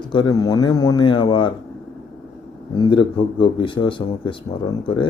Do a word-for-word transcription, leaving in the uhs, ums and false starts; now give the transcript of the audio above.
করে মনে মনে আবার ইন্দ্রিয়ভোগ্য বিষয় সমূহকে স্মরণ করে।